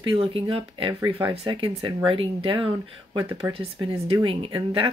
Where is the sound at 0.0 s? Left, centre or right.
Right.